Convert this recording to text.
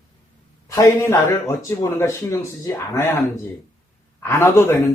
타인이 나를 어찌 보는가 신경 쓰지 않아야 하는지, 않아도 되는지.